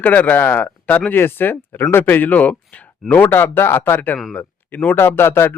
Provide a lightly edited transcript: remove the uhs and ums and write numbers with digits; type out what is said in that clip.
ఇక్కడ టర్న్ చేస్తే రెండో పేజీలో note of the authority అని ఉన్నది. ఈ note of the authority.